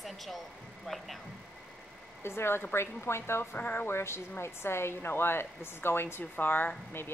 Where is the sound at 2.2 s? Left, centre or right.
Left.